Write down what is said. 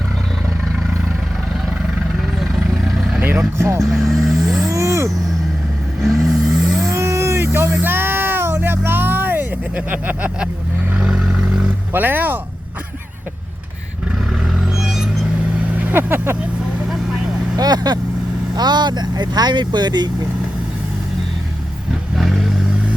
อันนี้รถคอกนะ อื้อ อุ้ยจมอีกแล้ว เรียบร้อย พอแล้ว อ๋อไอ้ท้ายไม่เปิดอีก